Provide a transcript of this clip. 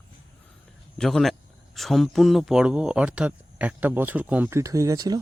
যখন সম্পূর্ণ পর্ব অর্থাৎ একটা বছর কমপ্লিট হয়ে গেছিল।